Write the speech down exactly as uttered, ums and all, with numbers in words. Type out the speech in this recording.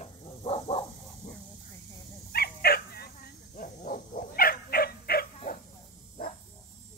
Here, we'll.